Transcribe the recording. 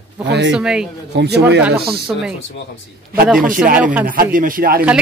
ب 500. دي برضه على 500 بس. 500. 550. حد يمشي لي علي من هنا، حد يمشي لي علي من.